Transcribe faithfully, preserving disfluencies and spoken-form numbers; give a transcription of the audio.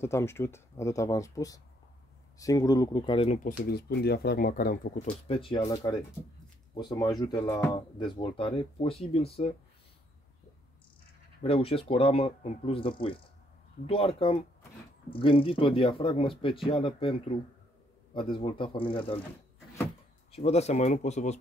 Atât am știut, atât v-am spus. Singurul lucru care nu pot să vi-l spun, diafragma care am făcut-o specială, care o să mă ajute la dezvoltare, posibil să reușesc o ramă în plus de puiet. Doar că am gândit o diafragmă specială pentru a dezvolta familia de albine. Și vă dați seama, eu nu pot să vă spun.